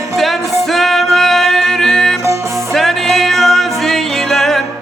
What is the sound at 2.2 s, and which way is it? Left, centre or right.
Music, right.